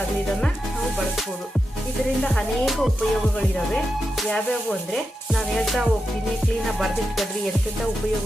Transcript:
ಇದನ್ನು ನಾವು ಬಳಸ್ಬೋದು. ಇದರಿಂದ ಅನೇಕ ಉಪಯೋಗಗಳಿದ್ದಾವೆ. ಯಾವ್ಯಾವು ಅಂದರೆ ನಾನು ಹೇಳ್ತಾ ಹೋಗ್ತೀನಿ, ಕ್ಲೀನಾಗಿ ಬರೆದಿಟ್ಕೊಳ್ರಿ ಎಂತೆಂಥ ಉಪಯೋಗ.